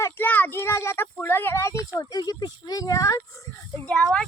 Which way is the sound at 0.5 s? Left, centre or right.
Left.